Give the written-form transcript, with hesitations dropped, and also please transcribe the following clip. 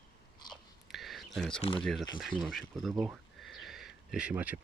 Tak więc mam nadzieję, że ten film Wam się podobał. Jeśli macie